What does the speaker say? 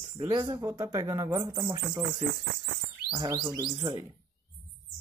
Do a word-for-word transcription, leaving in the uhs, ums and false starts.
Beleza? Vou tá pegando agora, vou tá mostrando pra vocês a reação deles aí.